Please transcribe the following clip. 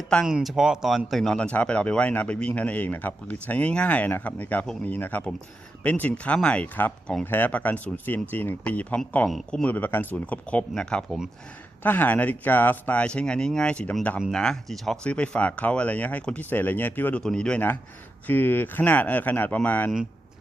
ตั้งเฉพาะตอนตื่นนอนตอนเช้าไปเราไปว่ายน้ำไปวิ่งนั่นเองนะครับคือใช้ง่ายๆนะครับในการพวกนี้นะครับผมเป็นสินค้าใหม่ครับของแท้ประกันศูนย์ CMG 1 ปี พร้อมกล่องคู่มือเป็นประกันศูนย์ครบๆนะครับผม ถ้าหานาฬิกาสไตล์ใช้งานง่ายๆสีดำๆนะ G-Shock ซื้อไปฝากเขาอะไรเงี้ยให้คนพิเศษอะไรเงี้ยพี่ว่าดูตัวนี้ด้วยนะ คือขนาดประมาณ